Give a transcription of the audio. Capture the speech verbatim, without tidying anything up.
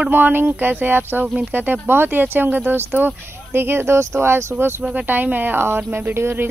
Good morning, कैसे आप सब? उम्मीद करते हैं बहुत ही अच्छे होंगे दोस्तों। देखिए दोस्तों, आज सुबह सुबह का टाइम है और मैं वीडियो रील।